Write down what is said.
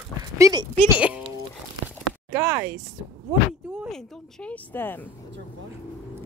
Beat it, beat it. Guys, what are you doing? Don't chase them. That's our buddy.